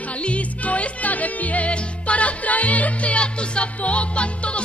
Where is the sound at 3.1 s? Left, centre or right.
Left.